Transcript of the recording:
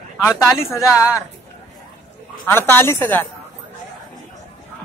48,000, 48,000।